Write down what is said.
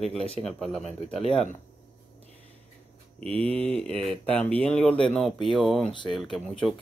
Iglesia en el Parlamento italiano. Y también le ordenó Pío XI, el que muchos